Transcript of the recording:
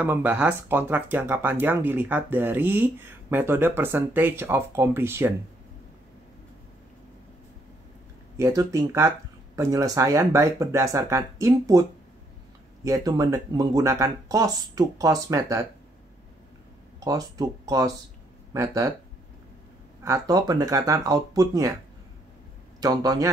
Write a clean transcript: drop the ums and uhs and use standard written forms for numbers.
Membahas kontrak jangka panjang dilihat dari metode percentage of completion, yaitu tingkat penyelesaian baik berdasarkan input, yaitu menggunakan cost to cost method, cost to cost method, atau pendekatan outputnya. Contohnya